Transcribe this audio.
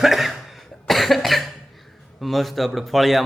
મસ્ત આપણે ફળિયા.